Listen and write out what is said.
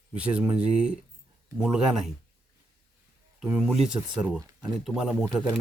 विशेष म्हणजे मुलगा नाही, तुम्ही मुलीच सर्व आणि तुम्हाला मोठं करण्या.